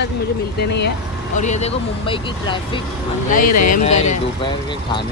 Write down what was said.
मुझे मिलते नहीं है। और ये देखो मुंबई की ट्रैफिक, अल्लाह ही रहम करे। दोपहर के खाने।